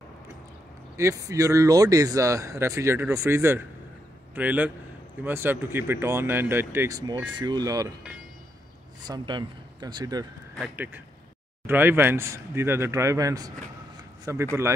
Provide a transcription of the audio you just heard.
If your load is a refrigerator or freezer trailer, you must have to keep it on, and it takes more fuel or sometimes consider hectic. Dry vans, these are the dry vans. Some people like.